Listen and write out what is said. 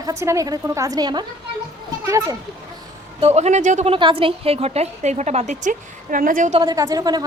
দেখাচ্ছি না আমি, এখানে কোনো কাজ নেই আমার, ঠিক আছে? তো ওখানে যেহেতু কোনো কাজ নেই এই ঘরটায়, তো এই ঘরটা বাদ দিচ্ছি। রান্না যেহেতু আমাদের কাজের ওখানে।